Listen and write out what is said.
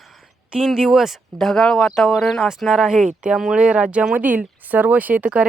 3 दिवस ढगाळ वातावरण असणार आहे. त्यामुळे राज्यामधील सर्व शेतकऱ्यांनी.